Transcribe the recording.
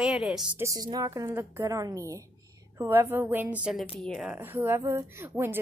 Wear this. This is not gonna look good on me. Whoever wins the whoever wins.